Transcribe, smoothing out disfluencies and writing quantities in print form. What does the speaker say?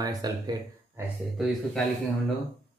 Sulphate, ऐसे। तो इसको क्या लिखेंगे हम लोग?